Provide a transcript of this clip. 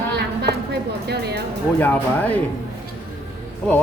หลังบ้านค่อยบอกเจ้าแล้ว โอ้ยาวไป เขาบอก